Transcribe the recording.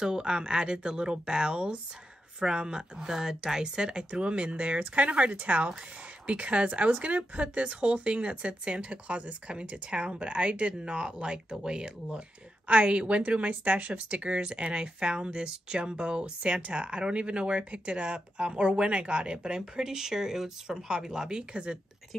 So added the little bells from the die set. I threw them in there. It's kind of hard to tell because I was going to put this whole thing that said Santa Claus is coming to town, but I did not like the way it looked. I went through my stash of stickers and I found this jumbo Santa. I don't even know where I picked it up or when I got it, but I'm pretty sure it was from Hobby Lobby because I think